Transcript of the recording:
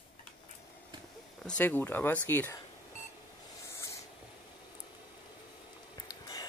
Sehr gut, aber es geht.